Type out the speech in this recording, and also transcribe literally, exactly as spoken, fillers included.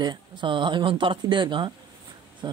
So இவன் துரத்திட்டே இருக்கான். So.